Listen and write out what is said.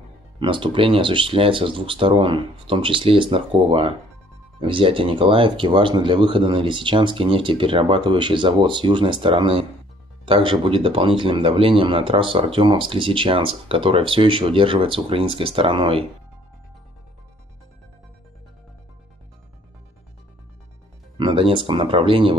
Наступление осуществляется с двух сторон, в том числе и с Наркова. Взятие Николаевки важно для выхода на Лисичанский нефтеперерабатывающий завод с южной стороны. Также будет дополнительным давлением на трассу Артемовск-Лисичанск, которая все еще удерживается украинской стороной. На Донецком направлении.